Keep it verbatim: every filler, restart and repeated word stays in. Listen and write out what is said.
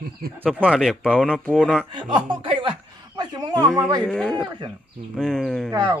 สะพ่อเรียกเป๋าเนาะปูเนาะ อ๋อใครว่ามันสิมางอมาไว้แท้ว่าซั่น เออ เก้า